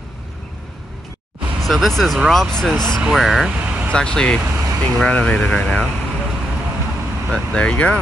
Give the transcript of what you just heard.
So this is Robson Square. It's actually being renovated right now. But there you go.